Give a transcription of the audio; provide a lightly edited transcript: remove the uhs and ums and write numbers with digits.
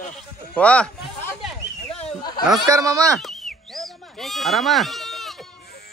ವಾ, ನಮಸ್ಕಾರ ಮಾಮ, ಆರಾಮ?